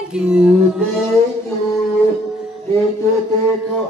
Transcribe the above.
You, thank you. Thank you, thank you.